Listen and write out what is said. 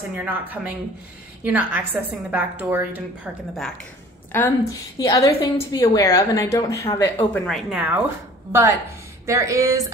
And you're not accessing the back door, you didn't park in the back. The other thing to be aware of, and I don't have it open right now, but there is